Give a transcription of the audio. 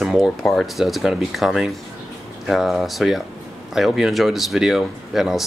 Some more parts that's going to be coming. So yeah, I hope you enjoyed this video, and I'll